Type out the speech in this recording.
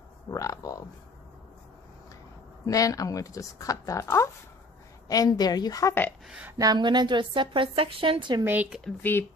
Ravel. Then I'm going to just cut that off, and there you have it. Now I'm going to do a separate section to make the